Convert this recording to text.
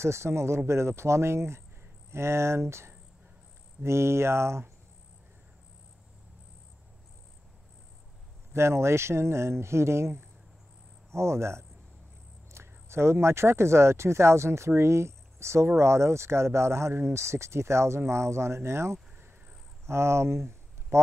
System, a little bit of the plumbing, and the ventilation and heating, all of that. So my truck is a 2003 Silverado. It's got about 160,000 miles on it now. Bought